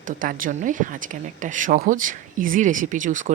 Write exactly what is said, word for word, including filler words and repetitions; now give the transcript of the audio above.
তো তার জন্যই আজকে আমি একটা সহজ easy recipe choose করে।